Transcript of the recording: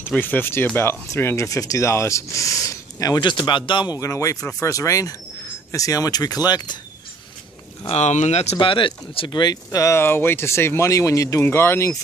$350, about $350. And we're just about done. We're going to wait for the first rain and see how much we collect. And that's about it. It's a great way to save money when you're doing gardening.